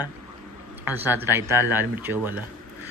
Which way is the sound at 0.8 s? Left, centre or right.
Centre.